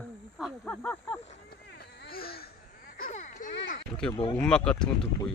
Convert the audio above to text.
이렇게 뭐 움막 같은 것도 보이고.